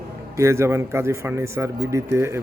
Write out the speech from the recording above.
পেয়ে যাবেন কাজী ফার্নিচার বিডিতে।